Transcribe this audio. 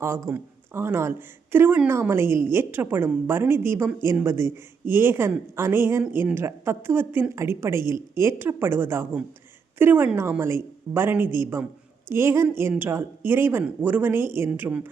ஆகும். ஆனால் திருவண்ணாமலையில் ஏற்றப்படும் பரணி தீபம் என்பது ஏகன் அநேகன் என்ற தத்துவத்தின் அடிப்படையில் ஏற்றப்படுவதாகும். திருவண்ணாமலை பரணி தீபம். ஏகன் என்றால் இறைவன் ஒருவனே என்றும்.